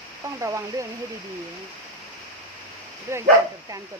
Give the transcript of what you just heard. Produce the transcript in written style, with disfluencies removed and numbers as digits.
ต้องระวังเรื่องนี้ให้ดีๆนะ เรื่องเกี่ยวกับการกด